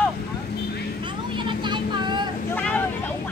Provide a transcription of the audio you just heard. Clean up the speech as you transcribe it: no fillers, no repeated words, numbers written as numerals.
Tao cái đủ.